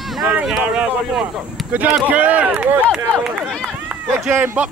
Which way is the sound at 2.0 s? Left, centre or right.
Right.